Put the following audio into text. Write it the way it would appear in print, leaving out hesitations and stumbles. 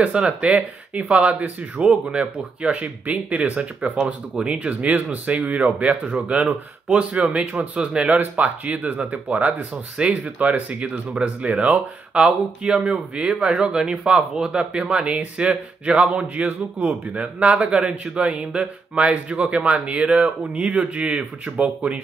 Pensando até em falar desse jogo, né, porque eu achei bem interessante a performance do Corinthians, mesmo sem o Yuri Alberto jogando possivelmente uma de suas melhores partidas na temporada, e são 6 vitórias seguidas no Brasileirão, algo que, a meu ver, vai jogando em favor da permanência de Ramón Díaz no clube, né? Nada garantido ainda, mas de qualquer maneira, o nível de futebol que o Corinthians